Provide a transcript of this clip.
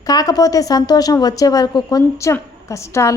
కాకపోతే సంతోషం వచ్చే వరకు కొంచెం కష్టాలు.